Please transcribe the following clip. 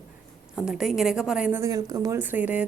എന്നിട്ട് ഇങ്ങനെയൊക്കെ പറയുന്നത് കേൾക്കുമ്പോൾ ശ്രീരേഖ.